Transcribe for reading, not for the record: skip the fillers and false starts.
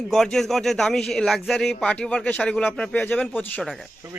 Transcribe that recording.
Gorgeous gorgeous দামি luxury party ওয়ার্কের শাড়িগুলো আপনারা পেয়ে যাবেন 2500 টাকায়। খুবই।